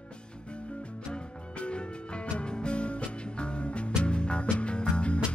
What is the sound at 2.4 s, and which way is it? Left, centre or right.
Music, left.